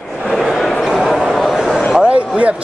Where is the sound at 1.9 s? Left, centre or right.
Right.